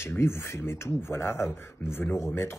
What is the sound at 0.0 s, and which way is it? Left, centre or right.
Speech, left.